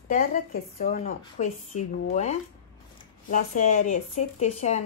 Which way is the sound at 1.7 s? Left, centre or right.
Left.